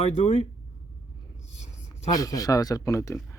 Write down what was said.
6 2 4.5। 4.5, 2.75।